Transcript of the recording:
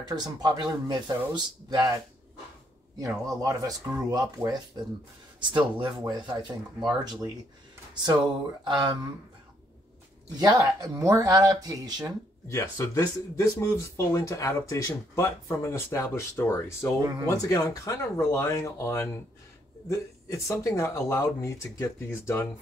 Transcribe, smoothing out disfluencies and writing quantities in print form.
Some popular mythos that, you know, a lot of us grew up with and still live with, I think, largely. So, yeah, more adaptation. Yeah, so this moves full into adaptation, but from an established story. So once again, I'm kind of relying on, it's something that allowed me to get these done.